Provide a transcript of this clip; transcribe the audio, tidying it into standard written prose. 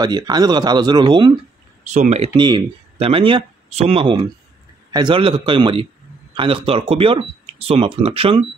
دي. هنضغط على زر ال home ثم 2 8 ثم home، هيظهر لك القائمة دي. هنختار copier ثم function.